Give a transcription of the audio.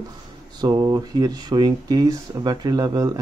So here showing case battery level.